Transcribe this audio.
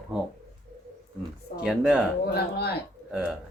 6เขียนเด้อ โอ้หลักร้อย เออ